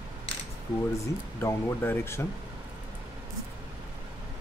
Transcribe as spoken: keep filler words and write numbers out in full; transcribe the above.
towards the downward direction.